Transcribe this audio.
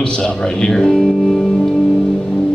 Sound right here.